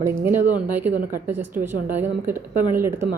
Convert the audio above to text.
നമ്മളിങ്ങനെ അത് ഉണ്ടാക്കിയതുകൊണ്ട് കട്ട ജസ്റ്റ് വെച്ച് ഉണ്ടാക്കി നമുക്ക് എപ്പോൾ വേണമെങ്കിലും എടുത്ത്.